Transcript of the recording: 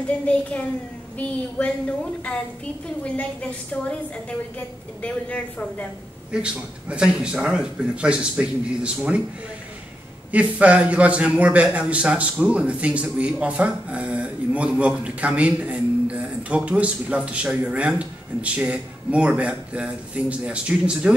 And then they can be well known and people will like their stories and they will learn from them. Excellent. Well, thank you, Sarah. It's been a pleasure speaking with you this morning. If you'd like to know more about Alusat School and the things that we offer, you're more than welcome to come in and talk to us. We'd love to show you around and share more about the things that our students are doing.